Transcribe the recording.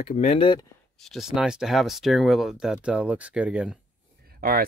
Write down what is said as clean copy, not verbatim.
Recommend it. It's just nice to have a steering wheel that looks good again. All right,